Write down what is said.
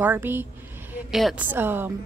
Barbie. It's